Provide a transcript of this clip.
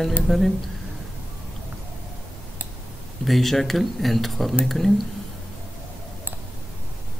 می‌بریم، به این شکل انتخاب می‌کنیم.